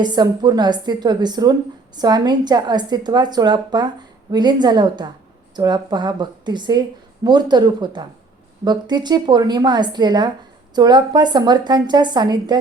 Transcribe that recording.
संपूर्ण अस्तित्व विसरून स्वामींच्या अस्तित्वात चोळाप्पा विलीन झाला होता. चोळाप्पा हा भक्तीचे मूर्त रूप होता. भक्तीची पौर्णिमा असलेला चोळाप्पा समर्थांच्या सानिध्यात.